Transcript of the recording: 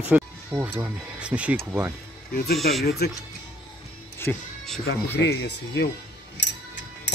Of, Doamne, și nu și cu bani. Eu zic, da, eu zic. Și dacă vrei să eu.